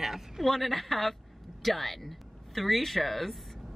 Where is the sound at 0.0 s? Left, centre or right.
Centre.